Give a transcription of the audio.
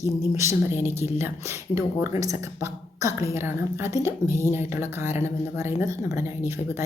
ഈ നിമിഷം വരെ എനിക്കില്ല. എന്റെ ഓർഗൻസൊക്കെ പക്ക ക്ലിയറാണ്. അതിന്റെ മെയിനായിട്ടുള്ള കാരണമെന്ന് പറയുന്നത് നമ്മുടെ 95.